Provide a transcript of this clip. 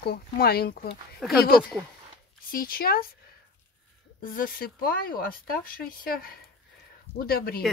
Маленькую. Окантовку. И вот сейчас засыпаю оставшиеся удобрения.